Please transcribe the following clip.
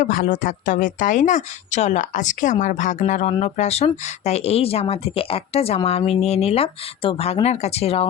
ভালো থাকতে হবে, তাই না? চলো, আজকে আমার ভাগনার অন্নপ্রাশন, তাই এই জামা থেকে একটা জামা আমি নিয়ে নিলাম। তো ভাগনার কাছে রওনা।